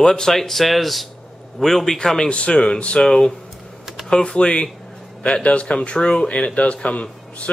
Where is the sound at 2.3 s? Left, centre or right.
Left.